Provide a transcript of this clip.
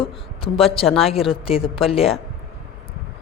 ತುಂಬ ಚೆನ್ನಾಗಿರುತ್ತೆ ಇದು ಪಲ್ಯ.